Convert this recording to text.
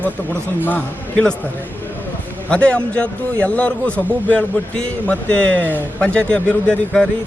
ಗುಡಿಸಲನ್ನ ಕೀಳಿಸ್ತಾರೆ. ಅದೇ ಅಮ್ಜದ್ದು ಎಲ್ಲರಿಗೂ ಸಬೂಬು ಹೇಳ್ಬಿಟ್ಟು ಮತ್ತು ಪಂಚಾಯತಿ ಅಭಿವೃದ್ಧಿ ಅಧಿಕಾರಿ.